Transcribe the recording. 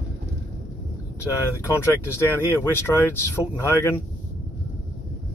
So the contractors down here, Westroads, Fulton Hogan.